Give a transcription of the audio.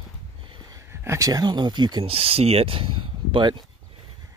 Actually, I don't know if you can see it, but